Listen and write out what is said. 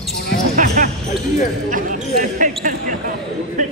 Hey,